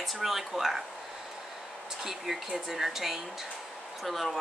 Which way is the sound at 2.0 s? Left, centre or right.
Centre.